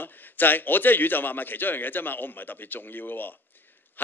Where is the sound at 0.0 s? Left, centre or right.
Left.